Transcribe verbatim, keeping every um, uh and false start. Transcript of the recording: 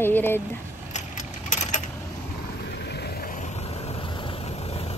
Hated.